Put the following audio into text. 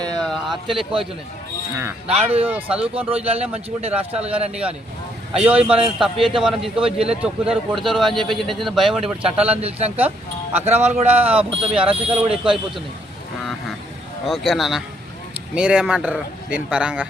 హత్యలు ఎక్కువ అవుతున్నాయి. నాడు చదువుకోని రోజులనే మంచిగా ఉండే రాష్ట్రాలు కానీ అన్ని కానీ, అయ్యో మనం తప్పు అయితే మనం తీసుకుపోయి జైలు తొక్కుతారు, కొడతారు అని చెప్పేసి చిన్న చిన్న భయం ఉండే. ఇప్పుడు చట్టాలను తెలిసినాక అక్రమాలు కూడా మొత్తం ఈ అరచకాలు కూడా ఎక్కువ అయిపోతున్నాయి. ఓకే నాన్న, మీరేమంటారు దీని పరంగా?